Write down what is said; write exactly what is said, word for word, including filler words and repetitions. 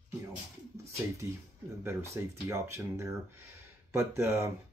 You know, safety, a better safety option there. But uh,